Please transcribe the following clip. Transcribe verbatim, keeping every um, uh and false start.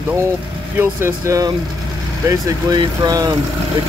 The whole fuel system, basically from the